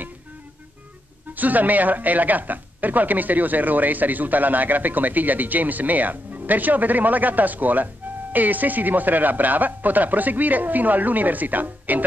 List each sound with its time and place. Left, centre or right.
1.3 s speech: right